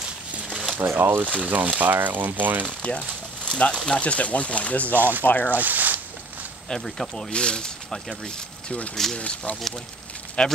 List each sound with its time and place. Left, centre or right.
0.9 s speech: right
1.4 s speech: right
2.8 s speech: left
4.0 s speech: left
4.9 s speech: right
5.2 s speech: left
5.6 s zipper: right
6.7 s speech: centre; by 8.9 s left
8.9 s speech: centre
9.2 s speech: left